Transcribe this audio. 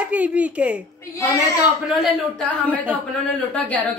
P P के। हमें तो अपनों ने लूटा, हमें तो अपनों ने लूटा, गैरों।